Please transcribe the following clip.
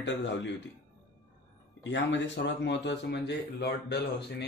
धावली होती. यामध्ये सर्वात महत्त्वाचं म्हणजे लॉर्ड डलहौसीने.